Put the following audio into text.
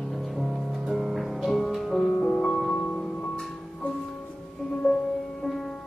(no speech)